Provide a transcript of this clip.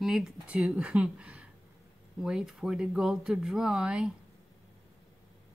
Need to wait for the gold to dry.